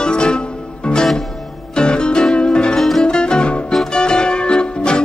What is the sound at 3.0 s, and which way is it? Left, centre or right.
Music, centre.